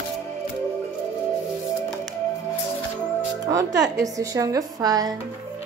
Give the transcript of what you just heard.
Und da ist sie schon gefallen.